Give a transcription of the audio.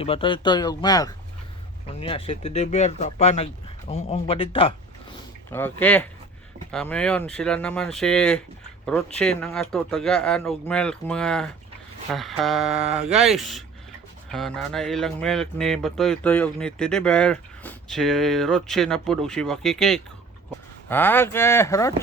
Batoy-toy og milk. Unya si Teddy Bear to pa nag ung-ung pa dito. Okay. Kami yon sila naman si Rotsin ang ato tagaan og milk, mga guys. Nanay ilang milk ni Batoy-toy og ni Teddy Bear, si Rotsin na pud og si Wakikik. Okay, Rotsin.